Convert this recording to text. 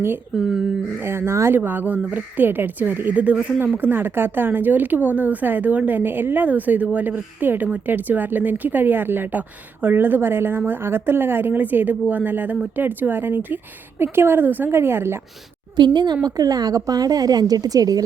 നാല് ഭാഗം ഒന്ന് വൃത്തിയായിട്ട് അടിച്ചു വാരി. ഇത് ദിവസം നമുക്ക് നടക്കാത്തതാണ്. ജോലിക്ക് പോകുന്ന ദിവസം ആയതുകൊണ്ട് തന്നെ എല്ലാ ദിവസവും ഇതുപോലെ വൃത്തിയായിട്ട് മുറ്റടിച്ച് വാരലൊന്നും എനിക്ക് കഴിയാറില്ല കേട്ടോ. ഉള്ളത് പറയാലോ, നമ്മൾ അകത്തുള്ള കാര്യങ്ങൾ ചെയ്ത് പോകാന്നല്ലാതെ മുറ്റടിച്ച് വാരാൻ എനിക്ക് മിക്കവാറും ദിവസം കഴിയാറില്ല. പിന്നെ നമുക്കുള്ള ആകപ്പാടെ ഒരു 5-8 ചെടികൾ.